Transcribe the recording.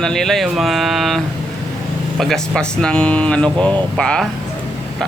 Na nila yung mga pagaspas ng ano ko, paa.